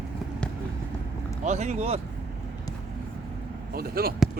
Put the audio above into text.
아, 세진 good. 가운데 현우.